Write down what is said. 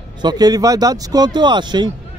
Só que ele vai dar desconto, eu acho, hein?